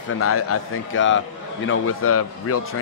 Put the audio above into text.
And I think, you know, with a real